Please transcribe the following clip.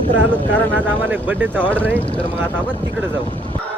तर आलो, कारण आज आम्हाला एक बर्थडेचा ऑर्डर आहे. तर मग आता आपण तिकडे जाऊ.